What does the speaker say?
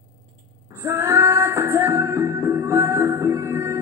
Try to tell you what I feel.